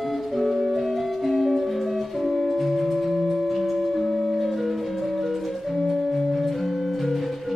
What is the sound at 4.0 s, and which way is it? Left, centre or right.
Music, centre.